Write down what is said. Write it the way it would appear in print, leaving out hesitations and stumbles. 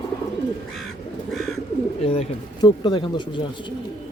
এই দেখেন চোখটা দেখেন দর্শক, জাস্ট।